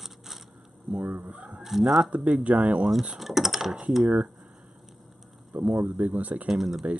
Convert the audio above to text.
More of, not the big giant ones, which are here, but more of the big ones that came in the base.